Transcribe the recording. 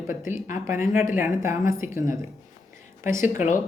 രൂപത്തിൽ ആ പനങ്കാട്ടിലാണ് താമസിക്കുന്നത്. പശുക്കളോ